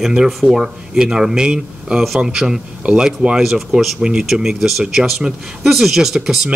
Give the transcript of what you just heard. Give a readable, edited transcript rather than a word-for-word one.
And therefore, in our main function, likewise, of course, we need to make this adjustment. This is just a cosmetic.